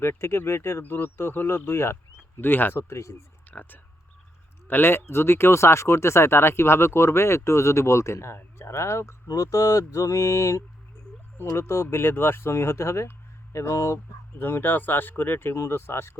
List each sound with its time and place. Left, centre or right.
0.0 s speech: left
2.9 s speech: left
3.5 s speech: left
9.2 s speech: left
11.3 s speech: left
14.3 s speech: left